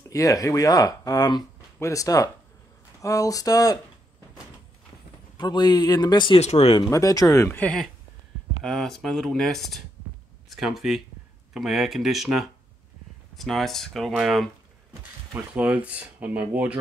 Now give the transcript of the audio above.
Yeah, here we are. Where to start? I'll start probably in the messiest room, my bedroom. It's my little nest. It's comfy. Got my air conditioner. It's nice. Got all my clothes on my wardrobe.